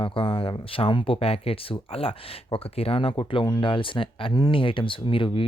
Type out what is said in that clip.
Shampoo packets, అలా ఒక కిరాణా కొట్టులో ఉండాల్సిన అన్ని ఐటమ్స్ మీరు.